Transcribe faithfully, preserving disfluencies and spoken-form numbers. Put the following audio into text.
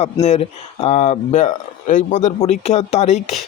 আপনার এই পদের পরীক্ষার তারিখ।